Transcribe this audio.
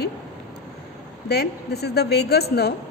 Then this is the vagus nerve.